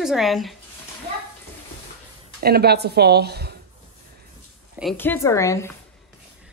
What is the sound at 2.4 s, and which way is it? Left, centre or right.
Speech, right.